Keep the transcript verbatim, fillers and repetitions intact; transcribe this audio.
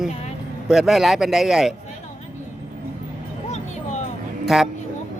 เปิดไว้หลายเป็นไดเอ่ย ครับ